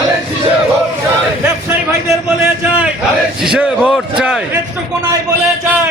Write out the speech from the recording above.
ব্যবসায়ী ভাইদের বলে যায়, শীষে ভোট চাই। নেত্রকোনায় বলে যায়।